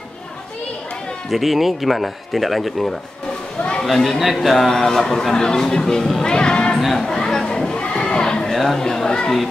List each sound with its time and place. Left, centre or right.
1.3 s a man's voice: centre; by 6.8 s left
7.0 s chatter: centre
7.8 s children playing: left